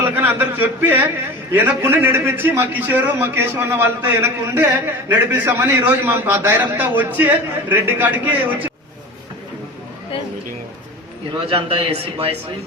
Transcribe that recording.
అందరు చెప్పి వెనక్కుండి నడిపించి మా కిషోరు మా కేశవన్న వాళ్ళతో వెనక్కుండి నడిపిస్తామని ఈ రోజు మా ధైర్యంతో వచ్చి రెడ్డి కాడికి వచ్చి. ఈరోజు అంతా ఎస్సీ బాయ్స్.